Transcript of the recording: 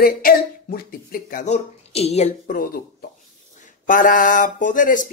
El multiplicador y el producto. Para poder explicar.